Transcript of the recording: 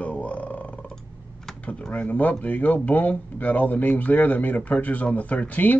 So put the random up. There you go. Boom. Got all the names there that made a purchase on the 13th.